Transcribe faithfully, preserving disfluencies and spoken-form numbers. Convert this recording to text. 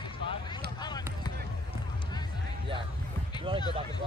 Yeah. You wanna go back and